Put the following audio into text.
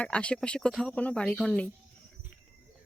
আর আশেপাশে কোথাও কোনো বাড়িঘর নেই।